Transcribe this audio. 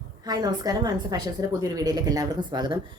Hi, നമസ്കാരം. മാനസ ഫാഷൻസിന്റെ പുതിയൊരു വീഡിയോയിലേക്ക് എല്ലാവർക്കും സ്വാഗതം.